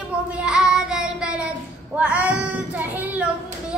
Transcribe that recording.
بهذا البلد وأنت حل.